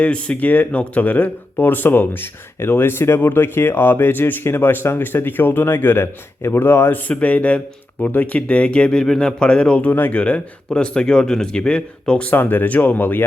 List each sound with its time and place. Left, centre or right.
0.0 s a man's voice: left
7.1 s speech: left
12.3 s speech: left